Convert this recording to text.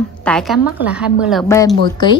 Tải cá mất là 20 lb 10 kg.